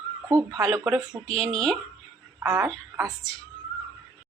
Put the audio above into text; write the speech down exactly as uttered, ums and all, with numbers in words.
খুব ভালো করে ফুটিয়ে নিয়ে আর আসছি।